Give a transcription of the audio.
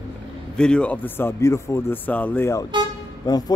Video of this beautiful layout. But unfortunately,